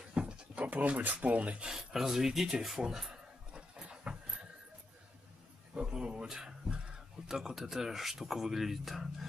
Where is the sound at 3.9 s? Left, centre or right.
Right.